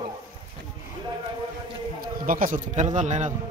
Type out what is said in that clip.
बकासूरचा फेरा झाला नाही ना अजून.